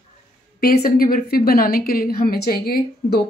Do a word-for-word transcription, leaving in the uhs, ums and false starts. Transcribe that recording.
बेसन की बर्फ़ी बनाने के लिए हमें चाहिए दो।